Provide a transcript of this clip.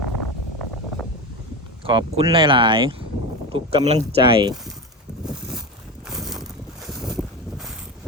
ขอบคุณหลายๆ ทุกกำลังใจ